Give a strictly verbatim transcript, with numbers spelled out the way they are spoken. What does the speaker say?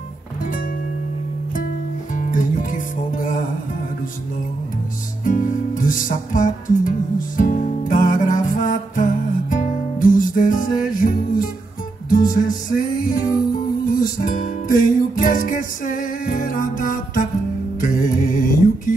Tenho que folgar os nós dos sapatos, da gravata, dos desejos, dos receios. Tenho que esquecer a data, tenho que